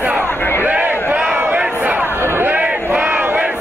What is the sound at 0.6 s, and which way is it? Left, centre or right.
Crowd, right.